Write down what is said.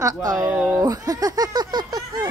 Uh-oh.